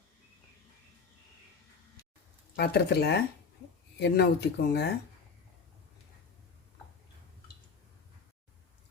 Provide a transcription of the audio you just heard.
பாத்திரத்தில் எண்ணெய் ஊற்றிக்கோங்க.